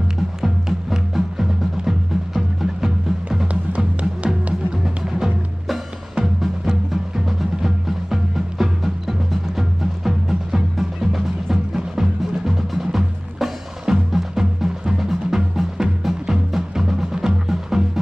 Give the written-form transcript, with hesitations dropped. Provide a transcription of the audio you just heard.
(no speech)